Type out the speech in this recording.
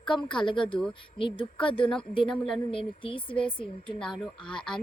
దుఃఖం కలగదు, నీ దుఃఖ దినములను నేను తీసివేసి ఉంటున్నాను అని.